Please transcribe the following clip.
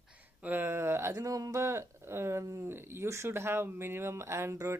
അതിനു മുമ്പ് you should have minimum Android.